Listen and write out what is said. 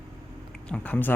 감사.